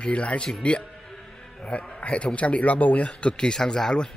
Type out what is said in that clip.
Thì lái chỉnh điện. Đấy, hệ thống trang bị loa Bose nhá, cực kỳ sang giá luôn.